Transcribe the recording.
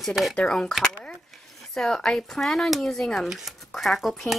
It their own color. So I plan on using crackle paint.